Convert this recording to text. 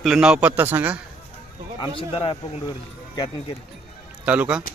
आपलं नाव पत्ता सांगा. आमची दर आहे पगुंडवरची कॅटनकेरी. तालुका?